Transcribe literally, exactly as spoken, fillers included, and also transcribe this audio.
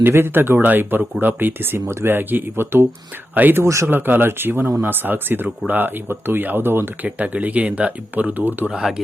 ನಿವೇದಿತಾ ಗೌಡ ಇಬ್ಬರು ಕೂಡ ಪ್ರೀತಿಸಿ ಮದುವೆಯಾಗಿ ಇವತ್ತು ಐದು ವರ್ಷಗಳ ಕಾಲ ಜೀವನವನ್ನ ಸಾಗಿಸಿದ್ರು ಕೂಡ ಇವತ್ತು ಯಾವುದೋ ಒಂದು ಕೆಟ್ಟ ಗಳಿಗೆಯಿಂದ ಇಬ್ಬರು ದೂರ ದೂರ ಆಗಿ.